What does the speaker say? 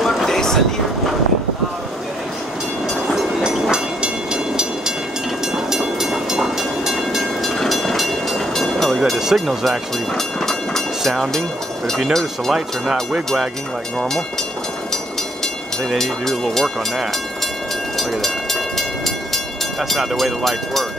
De salir por el lado derecho. Oh, look at that, the signal's actually sounding, but if you notice, the lights are not wigwagging like normal. I think they need to do a little work on that. Look at that. That's not the way the lights work.